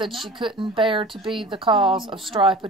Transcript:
Said she couldn't bear to be the cause of strife.